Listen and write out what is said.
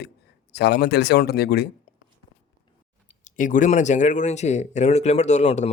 చాలామంది తెలిసే ఉంటుంది ఈ గుడి. ఈ గుడి మన జంగారెడ్డిగూడెం నుంచి 22 కిలోమీటర్ దూరంలో ఉంటుంది.